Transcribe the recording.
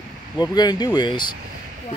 What we're going to do is